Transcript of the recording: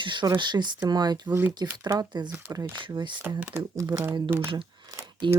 Що рашисти мають великі втрати, заперечую, весь негатив убираю дуже. І